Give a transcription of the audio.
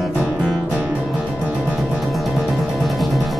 (no speech)